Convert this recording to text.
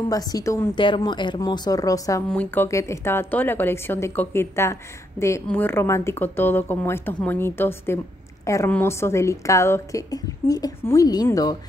Un vasito, un termo hermoso rosa, muy coquette. Estaba toda la colección de coqueta, de muy romántico todo, como estos moñitos de hermosos, delicados, que es muy lindo.